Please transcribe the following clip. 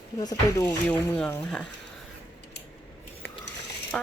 ก็จะไปดูวิวเมืองค่ะ